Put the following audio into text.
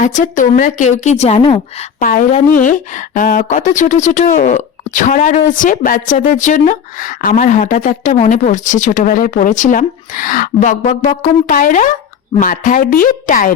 আচ্ছা, তোমরা কেউ কি জানো পায়রা নিয়ে কত ছোট ছোট ছড়া রয়েছে বাচ্চাদের জন্য? আমার হঠাৎ একটা মনে পড়ছে, ছোটবেলায় পড়েছিলাম, বক বক বক্কম পায়রা মাথায় দিয়ে টায়রা।